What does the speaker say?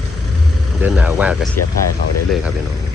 เดินหน้าออกมาก็เสียบท้ายเขาได้เลยครับพี่น้อง